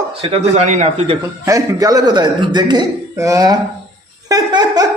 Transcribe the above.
সেটা তো জানি না, আপনি দেখুন। হ্যাঁ, গেল কোথায় দেখি।